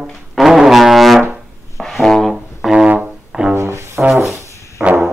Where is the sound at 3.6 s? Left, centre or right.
Right.